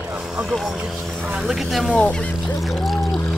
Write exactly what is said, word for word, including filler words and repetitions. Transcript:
I'll go over here. Ah, look at them all. Look at them all.